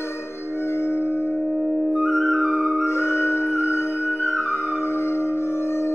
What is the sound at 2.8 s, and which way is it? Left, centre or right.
Music, left.